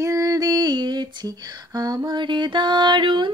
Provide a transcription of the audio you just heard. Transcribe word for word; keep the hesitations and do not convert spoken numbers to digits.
দিয়েছি আমার দারুণ।